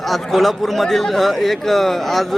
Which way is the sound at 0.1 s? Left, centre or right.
Centre.